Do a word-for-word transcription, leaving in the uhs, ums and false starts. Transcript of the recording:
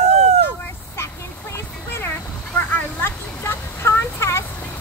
Our second place winner for our Lucky Duck contest.